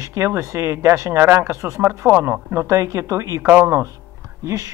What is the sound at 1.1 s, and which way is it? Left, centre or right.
Speech, right.